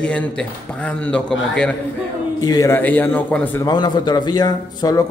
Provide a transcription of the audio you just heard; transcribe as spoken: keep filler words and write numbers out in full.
Dientes, pandos, como quieran. Y verá, ella no, cuando se tomaba una fotografía, solo.